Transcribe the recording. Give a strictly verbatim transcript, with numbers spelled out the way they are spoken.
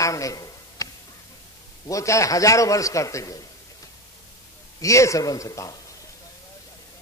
काम नहीं होगा, वो चाहे हजारों वर्ष करते जाए, ये सर्वन से काम।